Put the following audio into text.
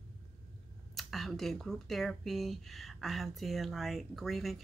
I have did group therapy. I have did like grieving.